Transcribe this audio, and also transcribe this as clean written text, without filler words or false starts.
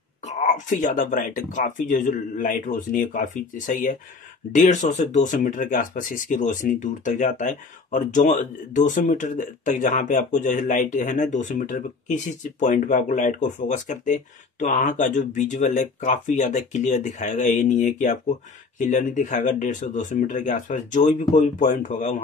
काफ़ी ज़्यादा ब्राइट है, काफ़ी जो लाइट रोशनी है काफ़ी सही है। 150 से 200 मीटर के आसपास इसकी रोशनी दूर तक जाता है। और जो 200 मीटर तक जहाँ पे आपको जैसे लाइट है ना, 200 मीटर पे किसी पॉइंट पे आपको लाइट को फोकस करते हैं तो वहाँ का जो विजुअल है काफ़ी ज़्यादा क्लियर दिखाएगा। ये नहीं है कि आपको क्लियर नहीं दिखाएगा। 150-200 मीटर के आसपास जो भी कोई भी पॉइंट होगा वहाँ।